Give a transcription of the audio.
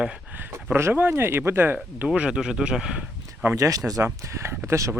проживання і буде дуже-дуже-дуже вам вдячний за те, що ви.